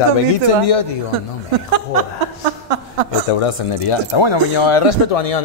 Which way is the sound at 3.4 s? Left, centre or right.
Left.